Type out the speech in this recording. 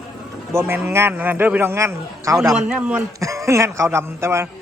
บ่แม่นงานอันนั้นเด้อพี่น้องงานขาวดำ มวนเนี่ยมวน งานขาวดำแต่ว่า